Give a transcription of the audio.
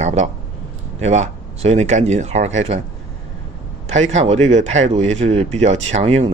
拿不到，对吧？所以呢，赶紧好好开船。他一看我这个态度也是比较强硬。